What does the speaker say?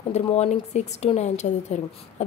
కొందరు morning 6 to 9 చదువుతారు.